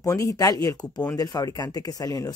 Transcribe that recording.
Cupón digital y el cupón del fabricante que salió en los